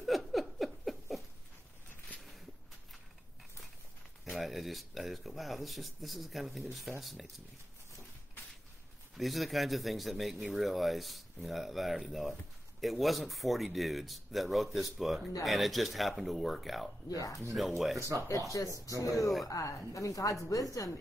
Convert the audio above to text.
And I just go, wow, this is the kind of thing that just fascinates me. These are the kinds of things that make me realize, I mean, I already know it. It wasn't 40 dudes that wrote this book, and No. it just happened to work out. Yeah. No way. It's not possible. It's just too, No way. I mean, God's wisdom.